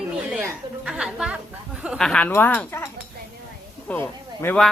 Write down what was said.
ไม่มีเลยอะอาหารว่าง อาหารว่าง ใช่ โอ้ไม่ว่าง.